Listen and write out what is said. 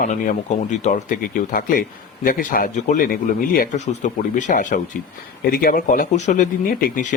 মাননীয় মুখ্যমন্ত্রীর তরফ থেকে কেউ থাকলে যাকে সাহায্য করলেন, এগুলো মিলিয়ে একটা সুস্থ পরিবেশে আসা উচিত। এদিকে আবার কলাকুশলীদের নিয়ে টেকনিশিয়ান।